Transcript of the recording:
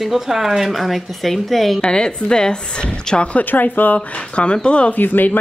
Single time I make the same thing, and it's this chocolate trifle. Comment below if you've made my